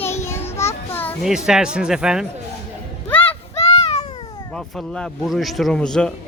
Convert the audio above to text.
Waffle. Ne istersiniz efendim? Waffle. Waffle'la Bruges turumuzu.